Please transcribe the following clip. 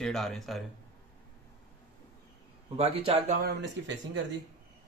Shade आ रहे हैं सारे। बाकी चाक दामन हमने इसकी फेसिंग कर दी।